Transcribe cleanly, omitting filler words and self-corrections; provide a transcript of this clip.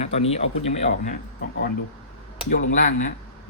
ตอนนี้ output ยังไม่ออกนะลอง on ดู โยกลงล่างนะ